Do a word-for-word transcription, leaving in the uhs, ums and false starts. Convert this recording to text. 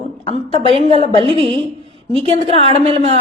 అంత భయం గల బలివి నీకెందుకు ఆడమేల?